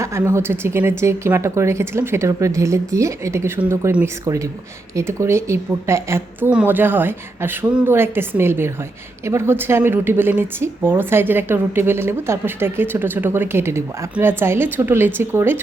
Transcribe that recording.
আমি হচ্ছে চিকেনের যে কিমাটা করে রেখেছিলাম সেটার উপরে ঢেলে দিয়ে এটাকে সুন্দর করে মিক্স করে দিব। এতে করে এই পুরটা এত মজা হয় আর সুন্দর একটা স্মেল বের হয়। এবার হচ্ছে আমি রুটি বেলে নিচ্ছি, বড় সাইজের একটা রুটি বেলে নেব, তারপর সেটাকে ছোট ছোট করে কেটে দেবো। আপনারা চাইলে ছোট লেচি করে।